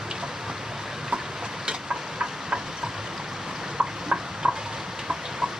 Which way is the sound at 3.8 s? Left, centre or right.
Right.